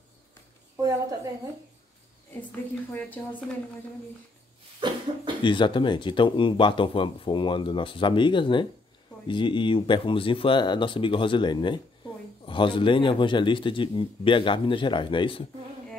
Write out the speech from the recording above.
Foi ela também, né? Esse daqui foi a tia Rosilene Evangelista. Exatamente. Então, um batom foi uma das nossas amigas, né? Foi. E o perfumezinho foi a nossa amiga Rosilene, né? Foi. Rosilene Evangelista de BH, Minas Gerais, não é isso? É.